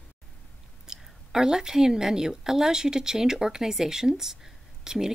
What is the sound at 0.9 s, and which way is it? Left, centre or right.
A woman's voice, centre.